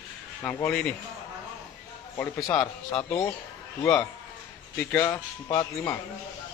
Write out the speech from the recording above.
6 koli ini. Koli besar. 1, 2, 3, 4, 5.